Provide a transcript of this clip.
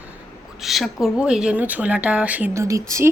কচু শাক করবো, এই জন্য ছোলাটা সিদ্ধ দিচ্ছি।